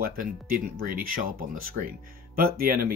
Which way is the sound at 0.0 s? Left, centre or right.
Right.